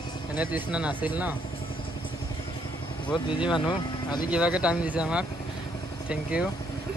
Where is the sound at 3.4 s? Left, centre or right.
Centre.